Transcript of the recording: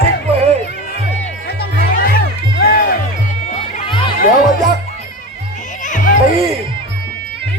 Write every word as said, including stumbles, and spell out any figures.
ริงเว้ย เดี๋ยวยักษ์ ตี